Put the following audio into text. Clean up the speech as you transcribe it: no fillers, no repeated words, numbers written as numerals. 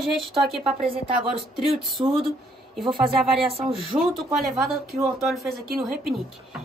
Gente, tô aqui para apresentar agora os trio de surdo e vou fazer a variação junto com a levada que o Antônio fez aqui no repinique.